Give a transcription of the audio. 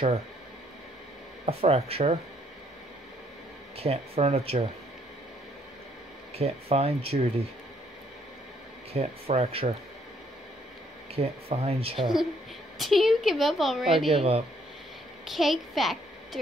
A fracture. Can't furniture. Can't find Judy. Can't fracture. Can't find her. Do you give up already? I give up. Cake Factory.